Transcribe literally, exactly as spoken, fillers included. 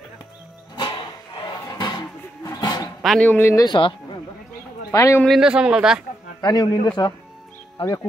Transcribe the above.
पानी उम्लिँदैछ, पानी उम्लिँदैछ मङ्गल दा, पानी उम्लिँदैछ। अब।